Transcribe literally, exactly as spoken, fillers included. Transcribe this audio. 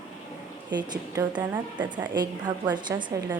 हे चिकटवताना त्याचा एक भाग वरच्या साईडला.